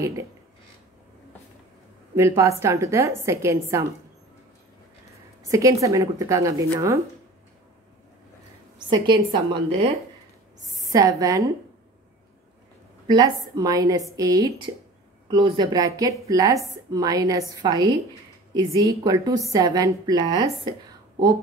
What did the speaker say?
We'll pass on to the second sum. Second sum என்ன கொடுத்துருக்காங்க அப்படின்னா, second sum வந்து 7 plus minus 8 close the bracket plus minus 5 is equal to 7 plus.